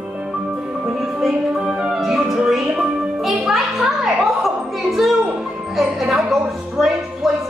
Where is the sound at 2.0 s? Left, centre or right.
Centre.